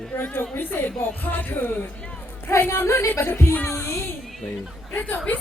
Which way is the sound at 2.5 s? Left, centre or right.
Left.